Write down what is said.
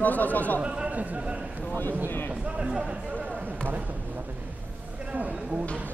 そうそうそう。